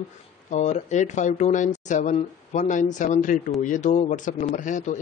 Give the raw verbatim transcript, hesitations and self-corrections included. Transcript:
और eight five two nine seven one nine seven three two, ये दो WhatsApp number हैं। तो।